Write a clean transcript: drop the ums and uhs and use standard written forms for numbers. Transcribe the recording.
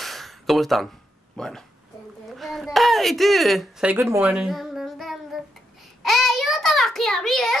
¿Cómo están? Bueno. Hey, dude. Say good morning. Yo estaba aquí, abrí.